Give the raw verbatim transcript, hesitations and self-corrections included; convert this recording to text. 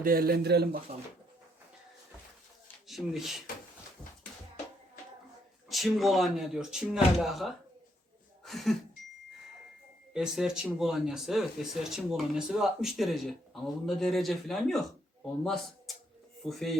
Değerlendirelim bakalım. Şimdiki çim kolonya diyor. Çim ne alaka? Eser çim kolonyası. Evet, eser çim kolonyası ve altmış derece. Ama bunda derece falan yok. Olmaz. Bu fail.